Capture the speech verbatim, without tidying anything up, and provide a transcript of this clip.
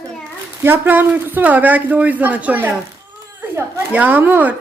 Yaprağın uykusu var. Belki de o yüzden açamıyor. Yap hadi. Yağmur.